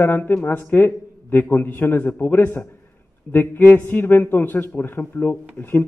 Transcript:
Garante más que de condiciones de pobreza. ¿De qué sirve entonces, por ejemplo, el